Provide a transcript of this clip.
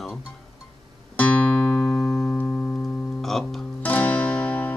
Up.